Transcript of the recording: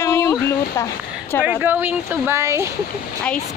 Yung gluta. Charot. We're going to buy ice.